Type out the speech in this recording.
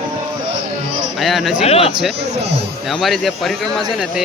અહીંયા નજીકમાં જ છે ને અમારી જે પરિક્રમા છે ને તે.